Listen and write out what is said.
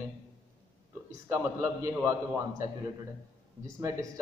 तो इसका मतलब ये हुआ कि वो अनसैचुरेटेड है। जिसमें।